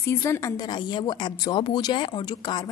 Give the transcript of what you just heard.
Oxygen अंदर आई है वो एब्जॉर्ब हो जाए और जो कार्बन।